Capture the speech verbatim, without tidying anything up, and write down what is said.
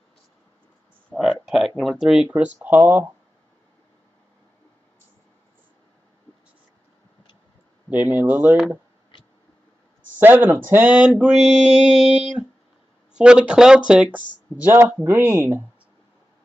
All right, pack number three, Chris Paul. Damian Lillard. seven of ten green for the Celtics, Jeff Green.